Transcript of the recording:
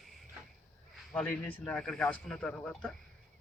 వాళ్ళు ఏం చేసిండ్రు, అక్కడ కాసుకున్న తర్వాత.